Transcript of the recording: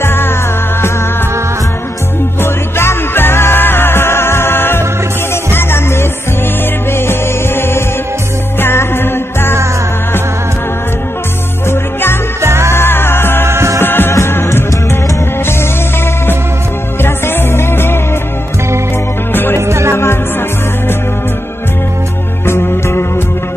Por cantar, porque de nada me sirve cantar por cantar. Gracias, Señor, por esta alabanza, Padre.